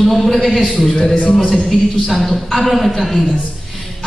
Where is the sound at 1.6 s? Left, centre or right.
Centre.